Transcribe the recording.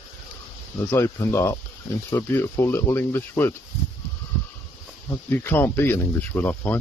Has opened up into a beautiful little English wood. You can't beat an English wood, I find.